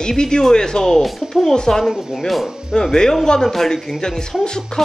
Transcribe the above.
이 비디오에서 퍼포먼스 하는 거 보면 외형과는 달리 굉장히 성숙하고.